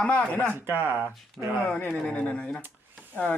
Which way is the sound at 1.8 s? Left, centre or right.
Centre.